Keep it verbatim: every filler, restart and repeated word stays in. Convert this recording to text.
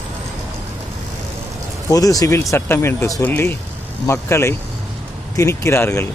பொது சிவில் சட்டம் என்று சொல்லி மக்களை திணிக்கிறார்கள்.